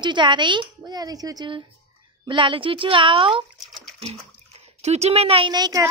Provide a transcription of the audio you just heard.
चूचू जा रही, वो जा रही चूचू, बुला लो चूचू, आओ चूचू, मैं नहीं नहीं कर।